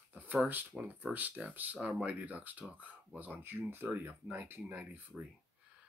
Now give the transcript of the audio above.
One of the first steps our Mighty Ducks took was on June 30th, 1993.